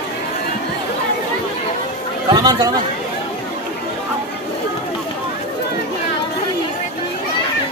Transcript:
Salaman, salaman.